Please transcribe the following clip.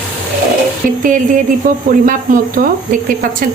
আমি তেল দিয়ে দিব পরিমাপ মতো, দেখতে পাচ্ছেন।